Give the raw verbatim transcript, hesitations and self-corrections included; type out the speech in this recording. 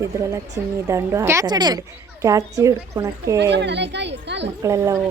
ಇದ್ರಲ್ಲ ಚಿನ್ನಿ ದಾಂಡು, ಆ ಥರ ನೋಡಿ. ಕ್ಯಾಚ್ ಹಿಡ್ಕೊಳಕ್ಕೆ ಮಕ್ಕಳೆಲ್ಲ.